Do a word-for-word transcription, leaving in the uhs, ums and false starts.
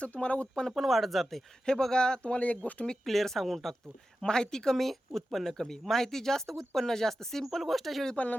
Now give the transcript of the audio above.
तुम्हाला उत्पन्न पण वाढत जाते. हे बघा, तुम्हाला एक गोष्ट मी क्लिअर सांगून टाकतो. माहिती कमी, उत्पन्न कमी. माहिती जास्त, उत्पन्न जास्त. सिंपल गोष्ट आहे शेळीपालना.